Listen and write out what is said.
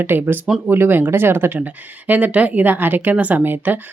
Table spoon ഉലുവയും കൂടെ ചേർത്തിട്ടുണ്ട്. എന്നിട്ട് ഇത് അരയ്ക്കുന്ന സമയത്ത്